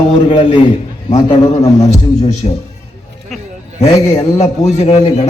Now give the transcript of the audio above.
ಊರುಗಳಲ್ಲಿ ಮಾತಾಡೋರು ನಮ್ಮ ನರಸಿಂಹ ಜೋಶಿ ಅವರು. ಹೇಗೆ ಎಲ್ಲ ಪೂಜೆಗಳಲ್ಲಿ ಗಣ.